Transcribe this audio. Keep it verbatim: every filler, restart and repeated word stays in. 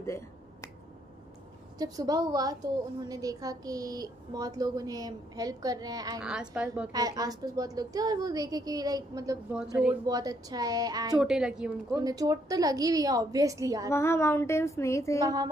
जब सुबह हुआ तो उन्होंने देखा कि बहुत लोग उन्हें हेल्प कर रहे हैं एंड आसपास बहुत लोग थे। आसपास बहुत लोग थे और वो देखे कि लाइक मतलब बहुत रोड बहुत अच्छा है एंड चोटें लगी उनको। उन्हें चोट तो लगी हुई है ऑब्वियसली यार। वहाँ माउंटेन्स नहीं थे। वहाँ।